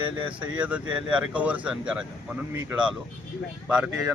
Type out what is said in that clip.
यायले, सय्यदच यायले, अरे कवर सहन करायचं, म्हणून मी इकडं आलो. भारतीय.